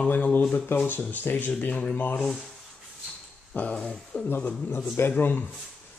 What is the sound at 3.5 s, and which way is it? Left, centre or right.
Speech, left.